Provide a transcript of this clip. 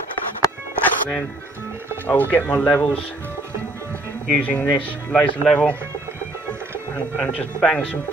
And then I will get my levels using this laser level and just bang some